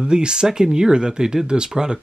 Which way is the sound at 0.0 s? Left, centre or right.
Right.